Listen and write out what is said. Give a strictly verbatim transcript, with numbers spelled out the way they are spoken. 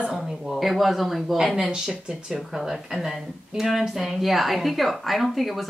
Only wool. It was only wool. And then shifted to acrylic, and then, you know what I'm saying? Yeah, I think it, I don't think it was.